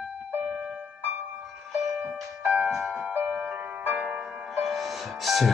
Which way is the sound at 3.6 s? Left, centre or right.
Right.